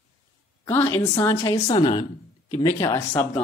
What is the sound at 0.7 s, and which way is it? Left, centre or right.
Speech, centre.